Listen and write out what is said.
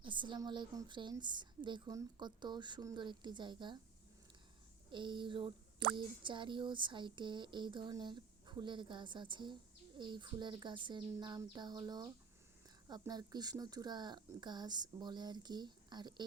আসসালামু আলাইকুম ফ্রেন্ডস, দেখুন কত সুন্দর একটি জায়গা। এই রোডটির চারিও সাইডে এই ধরনের ফুলের গাছ আছে। এই ফুলের গাছের নামটা হলো আপনার কৃষ্ণচূড়া গাছ বলে আর কি। আর।